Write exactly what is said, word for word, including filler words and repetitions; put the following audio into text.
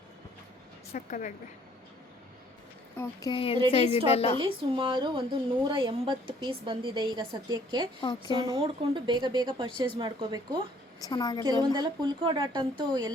ಸಕ್ಕತ್ತಾಗಿದೆ. Okay, L size ready stock ಇದೆಲ್ಲ. ಅಲ್ಲಿ ಸುಮಾರು ಒಂದು ನೂರ ಎಂಬತ್ತು ಪೀಸ್ ಬಂದಿದೆ ಈಗ ಸದ್ಯಕ್ಕೆ. ಓಕೆ ಸೊ ನೋಡ್ಕೊಂಡು ಬೇಗ ಬೇಗ ಪರ್ಚೇಸ್ ಮಾಡ್ಕೋಬೇಕು. ಚೆನ್ನಾಗಿದೆ. ಕೆಲವೊಂದೆಲ್ಲ ಪುಲ್ಕೋ ಡಾಟ್ ಅಂತೂ.